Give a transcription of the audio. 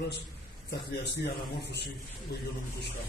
Θα χρειαστεί αναμόρφωση ο υγειονομικός χάρτης.